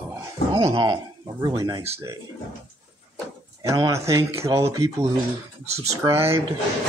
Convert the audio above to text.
All in all, a really nice day. And I want to thank all the people who subscribed.